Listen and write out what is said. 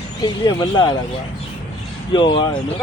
ကိတ်လေးကမလှတာကွာပျော်သွားတယ်နော်။